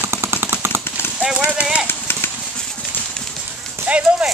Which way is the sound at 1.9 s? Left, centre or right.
Left.